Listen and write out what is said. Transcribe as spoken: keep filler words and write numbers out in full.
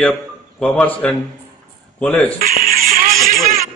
Commerce and College.